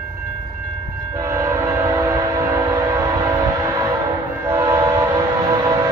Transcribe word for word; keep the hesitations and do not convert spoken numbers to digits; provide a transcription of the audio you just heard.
(no speech)